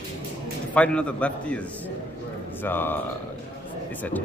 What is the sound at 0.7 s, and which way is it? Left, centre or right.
A man's voice, centre.